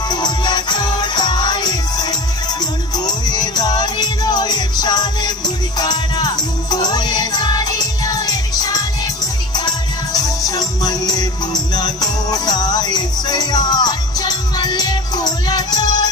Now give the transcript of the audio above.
పూల తోట యేసయ్యా. నువ్వు పోయే దారిలో యెరూషలేము గుడి కాడ, నువ్వు పోయే దారిలో యెరూషలేము గుడి కాడ. అచ్చం మల్లె పూల తోట యేసయ్యా. అచ్చం మల్లె పూల తోట.